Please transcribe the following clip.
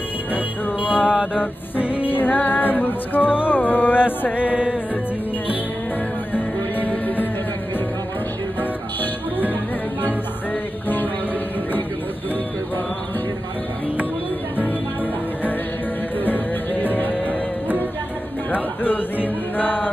तो आदत सी है मुझको ऐसे जीने में, जिंदगी से कोई नहीं शिकवा भी नहीं है। रब तो जिंदा।